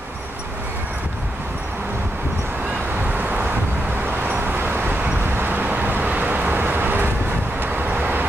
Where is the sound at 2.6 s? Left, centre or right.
Right.